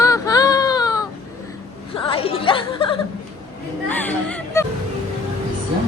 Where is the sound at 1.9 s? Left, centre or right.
Centre.